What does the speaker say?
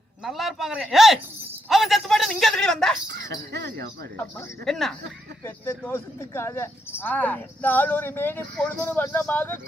நல்லா இருப்பாங்க. ஏய், அவன் செத்து போயிட்டு இங்க எதுக்குடி வந்த? என்ன? பெத்த தோஷத்துக்காக நாளொரு மேனி பொழுதொரு வண்ணமாக.